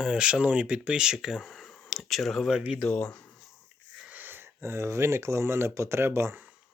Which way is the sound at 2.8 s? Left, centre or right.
Centre.